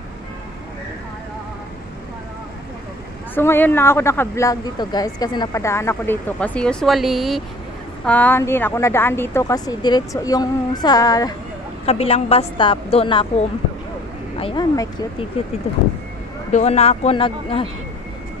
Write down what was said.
So ngayon lang ako naka-vlog dito, guys, kasi napadaan ako dito kasi usually hindi na ako nadaan dito kasi diretso yung sa kabilang bus stop, doon na ako. Ayan, may cutie cutie doon. Doon na ako.